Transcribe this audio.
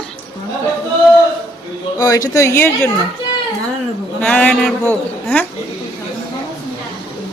ও, এটা তো ইয়ের জন্য, নারায়ণের ভোগ। হ্যাঁ।